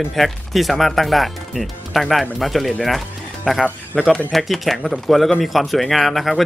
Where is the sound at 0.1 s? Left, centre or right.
Centre.